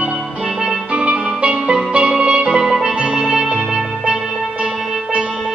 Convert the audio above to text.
(no speech)